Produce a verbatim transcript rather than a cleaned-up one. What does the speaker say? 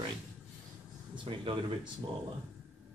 Let's make it a little bit smaller.